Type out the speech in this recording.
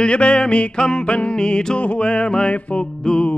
You bear me company to where my folk do?